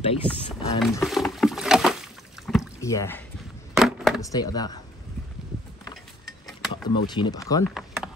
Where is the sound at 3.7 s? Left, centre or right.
Centre.